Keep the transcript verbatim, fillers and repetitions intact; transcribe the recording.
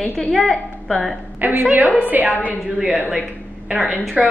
Make it yet, but I mean, we always say Abby and Julia like in our intro.